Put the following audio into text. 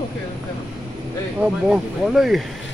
Ah, bom, olha aí.